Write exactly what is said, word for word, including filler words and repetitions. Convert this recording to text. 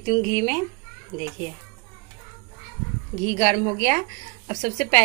हूँ घी में। देखिए घी गर्म हो गया। अब सबसे पहले।